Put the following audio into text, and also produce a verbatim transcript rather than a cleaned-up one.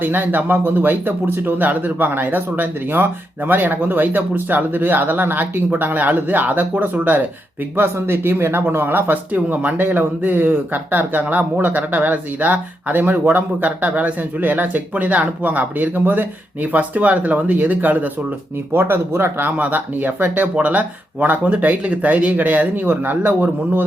பார்த்தீங்கன்னா இந்த அம்மாவுக்கு வந்து வயித்தை பிடிச்சிட்டு வந்து அழுதுருப்பாங்க. நான் எதை சொல்கிறேன்னு தெரியும். இந்த மாதிரி எனக்கு வந்து வயித்தை பிடிச்சிட்டு அழுதுரு, அதெல்லாம் நான் ஆக்டிங் போட்டாங்களே அழுது, அதை கூட சொல்கிறாரு. பிக் பாஸ் வந்து டீம் என்ன பண்ணுவாங்களா, ஃபஸ்ட்டு இவங்க மண்டையில் வந்து கரெக்டாக இருக்காங்களா, மூளை கரெக்டாக வேலை செய்யுதா, அதே மாதிரி உடம்பு கரெக்டாக வேலை செய்யுன்னு சொல்லி எல்லாம் செக் பண்ணி தான் அனுப்புவாங்க. அப்படி இருக்கும்போது நீ ஃபஸ்ட்டு வாரத்தில் வந்து எதுக்கு அழுத சொல்லு? நீ போட்டது பூரா ட்ராமா தான், நீ எஃபெக்டே போடலை, உனக்கு வந்து டைட்டிலுக்கு தகுதியே கிடையாது. நீ ஒரு நல்ல ஒரு முன்.